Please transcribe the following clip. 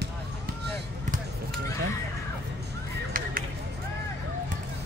15-10.